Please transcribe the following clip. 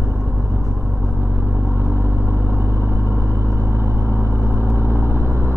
(no speech)